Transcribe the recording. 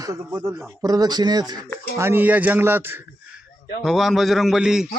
प्रदक्षिणेत आणि या जंगलात भगवान बजरंगबली.